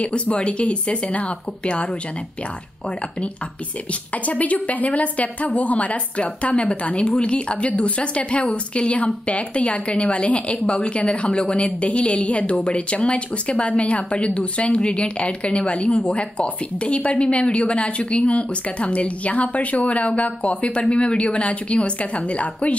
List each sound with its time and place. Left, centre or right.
0.0 s speech: left
4.1 s a woman's voice: left